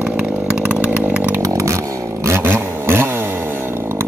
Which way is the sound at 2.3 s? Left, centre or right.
Right.